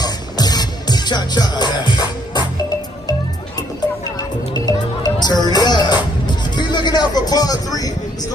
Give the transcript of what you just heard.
Cha cha. Turn it up. Be looking out for part 3.